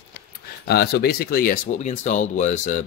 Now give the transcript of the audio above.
So basically, yes, what we installed was a